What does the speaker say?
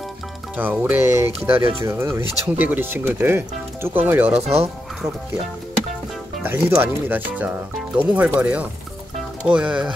자, 오래 기다려준 우리 청개구리 친구들 뚜껑을 열어서 풀어볼게요. 난리도 아닙니다, 진짜. 너무 활발해요. 야야.